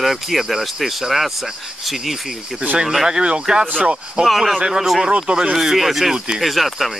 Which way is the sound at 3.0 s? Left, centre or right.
Right.